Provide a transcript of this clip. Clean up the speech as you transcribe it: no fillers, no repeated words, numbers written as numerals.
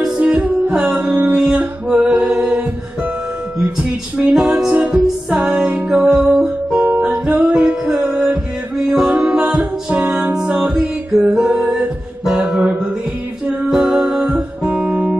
You to love me, I would. You teach me not to be psycho. I know you could give me one final chance, I'll be good. Never believed in love.